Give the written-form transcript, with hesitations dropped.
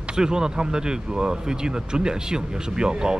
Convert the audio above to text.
所以说呢，他们的这个飞机呢准点性也是比较高。